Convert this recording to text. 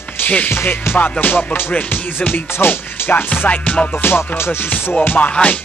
Hit by the rubber grip, easily toked. Got psych, motherfucker, cause you saw my height.